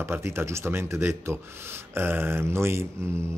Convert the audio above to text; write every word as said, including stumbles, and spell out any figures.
Partita ha giustamente detto, eh, noi mh,